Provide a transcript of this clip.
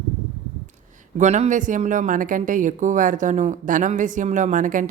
గుణం విషయంలో మనకంటే ఎక్కువ వారితోనూ, ధనం విషయంలో మనకంటే